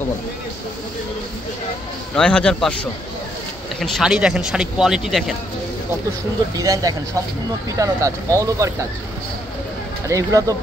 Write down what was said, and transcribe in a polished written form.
9500। দেখেন শাড়ি, দেখেন শাড়ি কোয়ালিটি দেখেন, কত সুন্দর ডিজাইন দেখেন, সম্পূর্ণ পিটানো কাজ, অল ওভার কাজ। আর এগুলো তো।